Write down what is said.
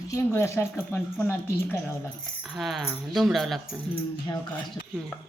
चिंगुळ्यासारखं, पण पुन्हा तीही करावं लागतं. हा, दुमडावं लागतं. ह्या का असं. हं.